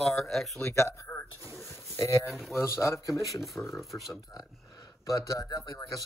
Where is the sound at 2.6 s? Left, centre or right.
Left.